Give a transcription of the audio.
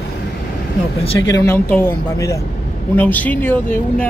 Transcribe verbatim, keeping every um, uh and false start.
No, pensé que era una autobomba, mirá. Un auxilio de una.